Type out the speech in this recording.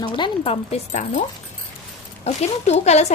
కూడా నేను పంపిస్తాను, ఓకేనా? Two colours.